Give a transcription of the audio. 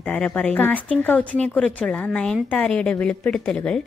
താര പറയുന്നു. കാസ്റ്റിംഗ് കൗച്ചിനെ കുറിച്ചുള്ള നയൻതാരയുടെ വെളിപ്പെടുത്തലുകൾ.